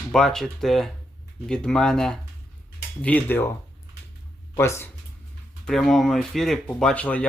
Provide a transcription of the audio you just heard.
Бачити від мене відео. Ось в прямому ефірі побачили, як.